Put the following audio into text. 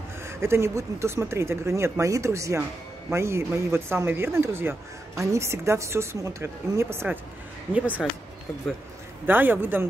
Это не будет никто смотреть. Я говорю, нет, мои друзья, мои вот самые верные друзья, они всегда все смотрят. И мне посрать, как бы. Да, я выдам.